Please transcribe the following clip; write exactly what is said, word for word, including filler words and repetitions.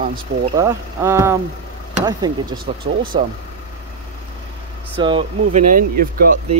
Transporter. Um, I think it just looks awesome. So moving in, you've got the